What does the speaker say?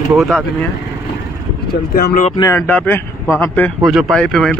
बहुत आदमी है। चलते हैं हम लोग अपने अड्डा पे, वहाँ पे वो जो पाइप है वहीं।